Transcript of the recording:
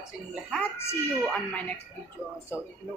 Sa inyong lahat. See you on my next video. So,